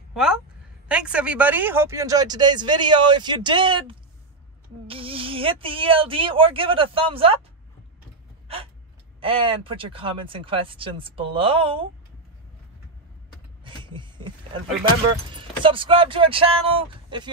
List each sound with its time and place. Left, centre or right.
0.1 s a woman's voice: centre
9.2 s speech: centre
13.7 s a sound: centre
15.3 s speech: centre